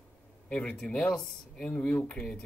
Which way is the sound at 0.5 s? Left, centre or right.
Centre.